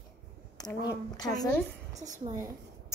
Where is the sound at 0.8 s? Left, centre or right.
Centre.